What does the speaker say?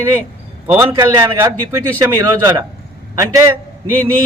పవన్ కళ్యాణ్ గారు deputy CM ఈరోజు ఆడ. అంటే నీ